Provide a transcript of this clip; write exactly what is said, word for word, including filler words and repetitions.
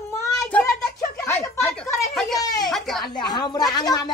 My गे देखियो केना के बात करे है ये। हमरा अंगना में।